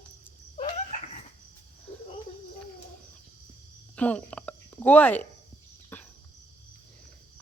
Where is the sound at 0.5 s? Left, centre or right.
Centre.